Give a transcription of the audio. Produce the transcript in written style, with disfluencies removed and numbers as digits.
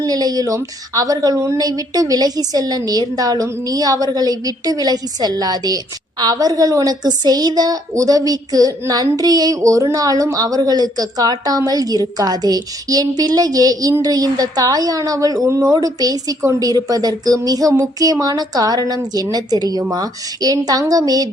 சூழ்நிலையிலும் அவர்கள் உன்னை விட்டு விலகி செல்ல நேர்ந்தாலும் நீ அவர்களை விட்டு விலகி செல்லாதே. அவர்கள் உனக்கு செய்த உதவிக்கு நன்றியை ஒரு நாளும் அவர்களுக்கு காட்டாமல் இருக்காதே. என் பிள்ளையே, இன்று இந்த தாயானவள் உன்னோடு பேசிக் கொண்டிருப்பதற்கு மிக முக்கியமான காரணம் என்ன தெரியுமா? என் தங்கமே,